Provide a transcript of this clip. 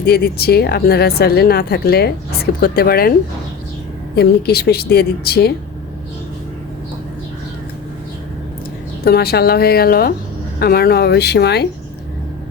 দিয়ে দিচ্ছি, আপনারা চাইলে না থাকলে স্কিপ করতে পারেন। এমনি কিশমিশ দিয়ে দিচ্ছি। তো মাশাআল্লাহ হয়ে গেল আমার নবাবী সেমাই।